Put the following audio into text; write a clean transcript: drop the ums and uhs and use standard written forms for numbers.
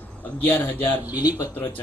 11,000 બીલીપત્ર.